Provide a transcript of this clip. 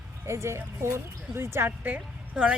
এই যে ফুল দুই চারটে ধরা।